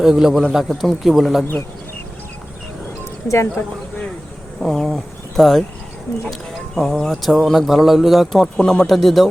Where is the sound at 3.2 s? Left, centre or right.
Left.